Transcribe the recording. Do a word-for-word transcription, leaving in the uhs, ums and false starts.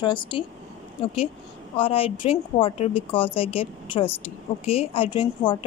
Thirsty, okay, or I drink water because I get thirsty. Okay, I drink water.